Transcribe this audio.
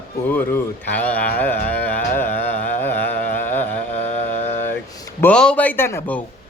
પૂરું થાય. બહુ બાઈ તને બહુ.